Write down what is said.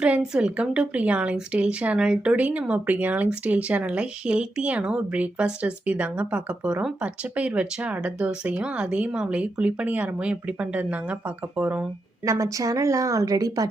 Friends, welcome to Priya Lifestyle channel. Today நம்ம Priya life style சேனலில் ஹெல்த்தியான ஒரு பிரேக்ஃபாஸ்ட் ரெசிபி தாங்க பார்க்க போகிறோம். பச்சை பயிர் வச்ச அடை தோசையும் அதே மாவுலேயே குழிப்பணியாரமும் எப்படி பண்ணுறதுதாங்க பார்க்க போகிறோம். நம்ம சேனலில் ஆல்ரெடி